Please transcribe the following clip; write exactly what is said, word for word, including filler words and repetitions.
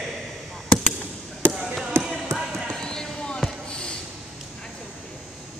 He didn't like that. He didn't want it. Nacho fish.